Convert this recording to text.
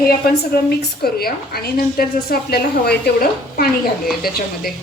हे आपण सगळं मिक्स करूया आणि नंतर जसं आपल्याला हवं आहे तेवढं पाणी घालूया त्याच्यामध्ये.